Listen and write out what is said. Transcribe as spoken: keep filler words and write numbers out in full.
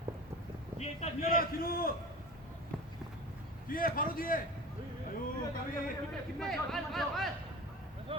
뒤에 있다, 뒤에. 뒤로. 뒤에 바로 뒤에. 아유, 까비. 발, 발, 발.